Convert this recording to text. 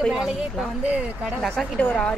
போய் வாங்கிக்கலாம். வந்து கடை இந்த அக்கா கிட்ட ஒரு 6.